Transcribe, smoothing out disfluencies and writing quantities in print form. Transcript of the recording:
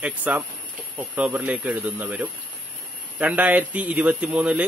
exam ഒക്ടോബറിലേക്ക് എഴുതുന്നവരും 2023